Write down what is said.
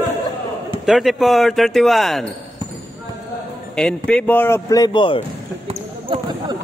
34-31. In favor of Flavor.